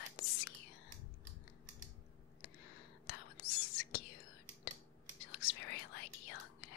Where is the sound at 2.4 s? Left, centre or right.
Left.